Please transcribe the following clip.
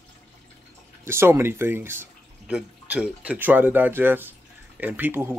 There's so many things to try to digest, and people who